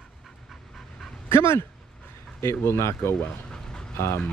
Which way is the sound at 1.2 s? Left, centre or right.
Left.